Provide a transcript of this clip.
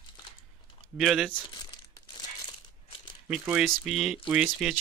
Bir adet micro USB'yi USB'ye.